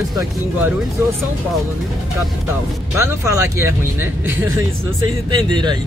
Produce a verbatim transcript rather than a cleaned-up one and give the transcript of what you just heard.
Aqui em Guarulhos ou São Paulo, né? Capital. Pra não falar que é ruim, né? Isso vocês entenderam aí.